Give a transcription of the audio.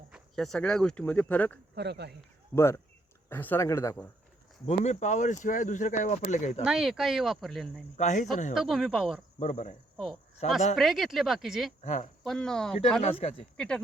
ह्या सगळ्या गोष्टीमध्ये फरक फरक आहे. बर, सरांकडे दाखवा. भूमी पॉवर शिवाय दुसरं काय वापरलं का इथं? नाही, काही वापरलेलं नाही मी. काहीच नाही. फक्त भूमी पॉवर. बरोबर आहे. हो. साधा स्प्रे घेतले बाकीचे, पण खालून कीटकनाशकाचे. कीटक.